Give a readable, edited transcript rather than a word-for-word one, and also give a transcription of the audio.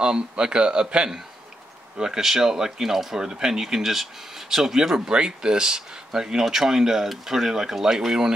like a pen, like a shell, like, you know, for the pen. You can just, so if you ever break this, like, you know, trying to put it like a lightweight one.